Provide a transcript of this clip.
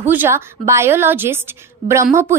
Ahuja, biologist, Brahmapuri.